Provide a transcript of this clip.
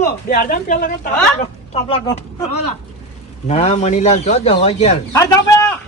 બે હજાર પેલા તાપ લાગો, તાપ લાગો. ના મણીલાલ, ચો જવા યાર. હા, જાઓ.